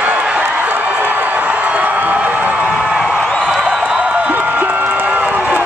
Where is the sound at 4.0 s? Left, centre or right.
Centre.